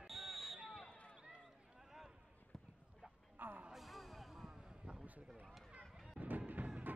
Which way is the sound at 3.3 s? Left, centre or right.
Right.